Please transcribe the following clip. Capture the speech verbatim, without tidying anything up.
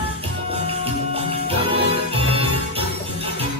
(no speech)